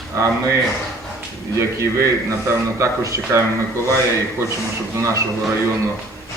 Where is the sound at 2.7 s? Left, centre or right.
Right.